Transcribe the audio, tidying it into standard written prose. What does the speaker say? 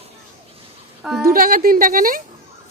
2 টাকা 3 টাকা নেই?